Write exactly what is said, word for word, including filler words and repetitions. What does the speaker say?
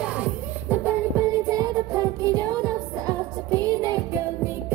난 빨리빨리 대답할 필요는 없어. 어차피 내 거니까.